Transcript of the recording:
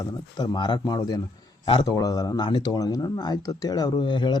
Sir ಮಾರಾಟ ಮಾಡೋದೇನು, ಯಾರು ತೊಗೊಳೋದಲ್ಲ, ನಾನೇ ತೊಗೊಳೋದೇನು ಆಯ್ತು ಅಂತೇಳಿ ಅವರು ಹೇಳೋ.